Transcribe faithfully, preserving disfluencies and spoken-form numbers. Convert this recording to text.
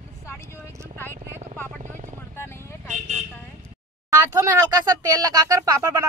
साड़ी जो है एकदम टाइट रहे तो पापड़ जो है चुमड़ता नहीं है, टाइट रहता है। हाथों में हल्का सा तेल लगाकर पापड़ बना।